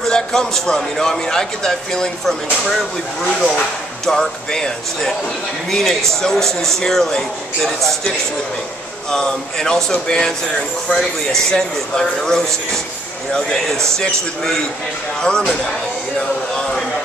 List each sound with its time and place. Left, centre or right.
0.1 s speech: centre
3.5 s speech: centre
9.1 s speech: centre